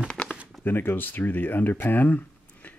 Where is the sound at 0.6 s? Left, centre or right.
Left.